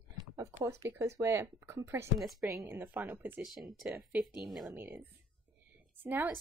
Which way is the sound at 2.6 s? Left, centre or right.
Right.